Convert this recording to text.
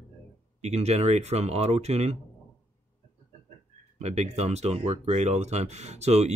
You can generate from autotuning. My big thumbs don't work great all the time. So